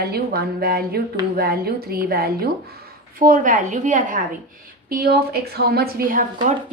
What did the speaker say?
Value 1 value, 2 value, 3 value, 4 value we are having. P of x, how much we have got?